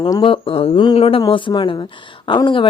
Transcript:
ரொம்ப இவங்களோட மோசமானவன். அவனுங்க.